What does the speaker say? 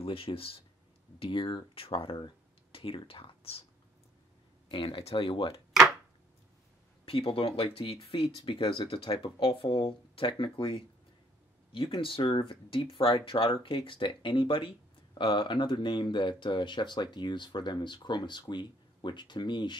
Delicious deer trotter tater tots. And I tell you what, people don't like to eat feet because it's a type of offal, technically. You can serve deep-fried trotter cakes to anybody. Another name that chefs like to use for them is cromesquis, which to me